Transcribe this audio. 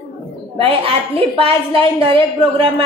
ભાઈ, આટલી પાંચ લાઈન દરેક પ્રોગ્રામમાં.